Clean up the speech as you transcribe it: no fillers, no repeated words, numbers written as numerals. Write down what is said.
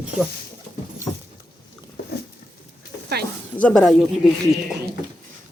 Все. Забирай його туди в клітку.